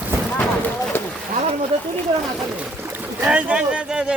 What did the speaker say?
খালার মধ্যে চুরি করে মাছ। এই।